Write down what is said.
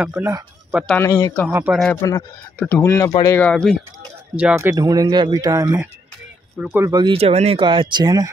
अपना पता नहीं है कहाँ पर है अपना, तो ढूंढना पड़ेगा, अभी जाके ढूंढेंगे, अभी टाइम है। बिल्कुल बगीचा बने का अच्छे है ना।